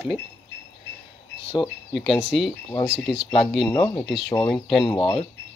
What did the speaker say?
So you can see once it is plugged in, no, it is showing 10 volt.